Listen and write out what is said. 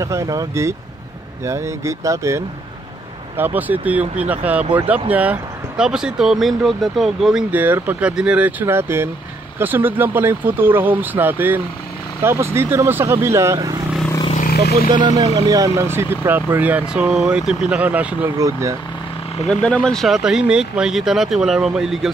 Pinaka ano, gate. Yan, yung gate natin. Tapos ito yung pinaka board up niya. Tapos ito, main road na to, going there. Pagka diniretso natin, kasunod lang pala yung Futura Homes natin. Tapos dito naman sa kabila, papunta na ng ano yan, ng city proper yan. So ito yung pinaka national road niya. Maganda naman siya, tahimik. Makikita natin wala naman mga illegal.